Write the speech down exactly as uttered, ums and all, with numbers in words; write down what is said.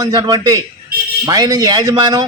సంబంధించినటువంటి మైనింగ్ యాజమాన్యం.